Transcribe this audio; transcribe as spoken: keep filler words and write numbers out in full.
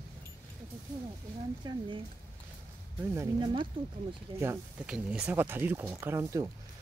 今日はおらんちゃんね。何？みんな待っとるかもしれない。いや、だけどね、餌が足りるかわからんとよ。